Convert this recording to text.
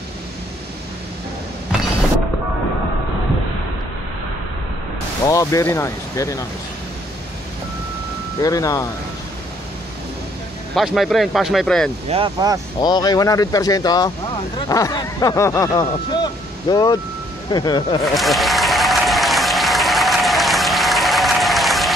Oh, very nice, very nice. Very nice. Pass, my friend, pass, my friend. Yeah, pass. Okay, 100%, huh? 100%. Sure. Good.